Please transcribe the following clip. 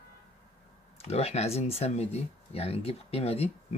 لو إحنا عايزين نسمي دي، يعني نجيب القيمة دي.